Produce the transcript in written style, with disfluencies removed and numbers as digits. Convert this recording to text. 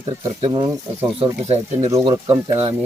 तर कर्तव्य म्हणून संसार आहेत, त्यांनी रोख रक्कम त्यांना आम्ही.